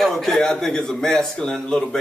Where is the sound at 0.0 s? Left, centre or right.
Centre.